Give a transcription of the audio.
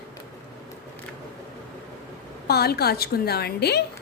పాలు కాచుకుందామండి.